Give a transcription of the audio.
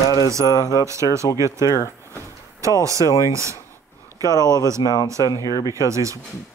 That is the upstairs. We'll get there. Tall ceilings. Got all of his mounts in here because he's